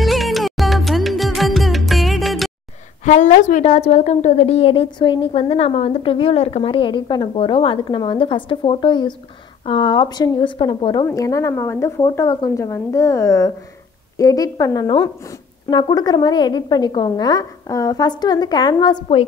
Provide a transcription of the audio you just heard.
வந்து வந்து தேடுது. Hello sweethearts, welcome to the D edit. So இன்றைக்கி வந்து நம்ம வந்து ப்ரிவியூவில் இருக்க மாதிரி எடிட் பண்ண போகிறோம். அதுக்கு நம்ம வந்து first photo option use பண்ண போகிறோம். ஏன்னா நம்ம வந்து ஃபோட்டோவை கொஞ்சம் வந்து எடிட் பண்ணணும். நான் கொடுக்குற மாதிரி எடிட் பண்ணிக்கோங்க. ஃபஸ்ட்டு வந்து கேன்வாஸ் போய்.